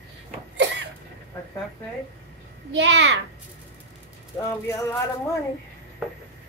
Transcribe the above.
A cafe? Yeah. It's gonna be a lot of money.